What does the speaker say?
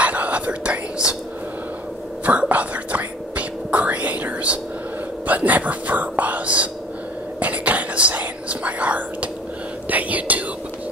Of other things for other people, creators, but never for us. And it kind of saddens my heart that YouTube.